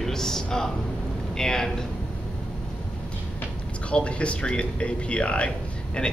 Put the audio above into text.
Use, and it's called the History API, and it